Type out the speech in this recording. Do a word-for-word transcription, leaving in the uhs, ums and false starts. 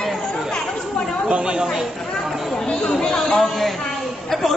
แต่ต้องชัวร์นะว่า กล้องนี้กล้องนี้ โอเค ไอ้ป๋อง